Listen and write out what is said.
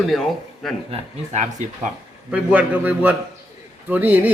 เหนียวนั่น นะมี30พร้อม ไปบวชก็ไปบวชตัวนี้นี่